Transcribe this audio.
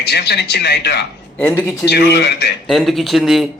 Exemption ఇచ్చింది హైడ్రా. ఎందుకు ఇచ్చింది? చెరువులు కడితే. ఎందుకు ఇచ్చింది?